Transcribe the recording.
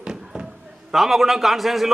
రామగుండం కాన్స్టిట్యున్సీలో.